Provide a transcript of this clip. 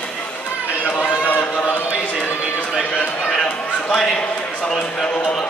Eli valmistaja aloittaa 5 Helsingin Kisaveikkojen Amina Sotaini ja samoin sitten.